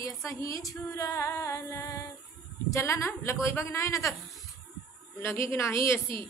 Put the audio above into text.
सही झुराला। चला ना लगवैबा कि नहीं ना तो लगी कि नहीं एसी।